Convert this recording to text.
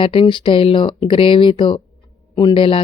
Catering స్టైల్లో గ్రేవీతో ఉండేలా.